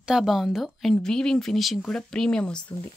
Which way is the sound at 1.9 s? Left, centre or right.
Centre.